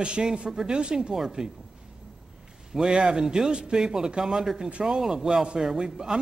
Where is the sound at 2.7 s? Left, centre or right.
Centre.